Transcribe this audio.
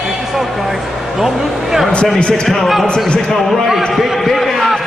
Take this out, guys. Don't move from there. 176 pound, 176 pound right. Big, big man.